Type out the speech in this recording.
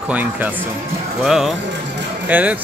Coin Castle. Well, it looks